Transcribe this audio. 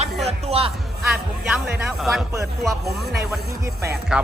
วันเปิดตัวผมย้ำเลยนะ วันเปิดตัวผมในวันที่ 28 ครับ